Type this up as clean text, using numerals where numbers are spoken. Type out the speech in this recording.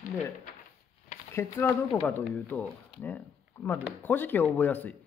で、ケツはどこかというと、ね、まず、古事記を覚えやすい。